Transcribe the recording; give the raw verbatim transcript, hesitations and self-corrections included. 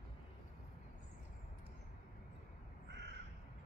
(no speech)